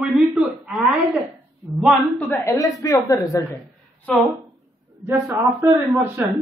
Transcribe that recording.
We need to add 1 to the LSB of the resultant. So just after inversion,